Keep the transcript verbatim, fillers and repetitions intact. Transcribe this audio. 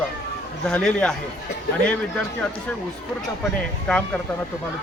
झालेली आहे आणि हे विद्यार्थी अतिशय उत्स्फूर्तपणे काम करताना तुम्हाला.